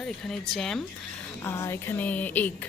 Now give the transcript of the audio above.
এখানে জ্যাম আর এখানে এগ।